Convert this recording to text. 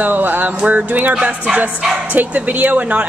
So we're doing our best to just take the video and not